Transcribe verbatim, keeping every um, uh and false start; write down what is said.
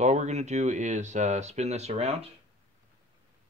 All we're gonna do is uh, spin this around.